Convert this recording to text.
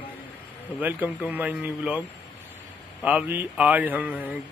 Welcome to my new vlog. अभी आज हम हैं।